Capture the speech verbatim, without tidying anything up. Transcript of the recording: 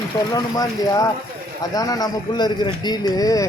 சொல்லணுமா இல்லையா? அதானே நமக்குள்ளே இருக்கிற டீலு.